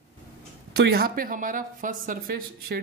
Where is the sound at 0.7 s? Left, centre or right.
Right.